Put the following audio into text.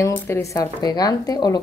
Pueden utilizar pegante o lo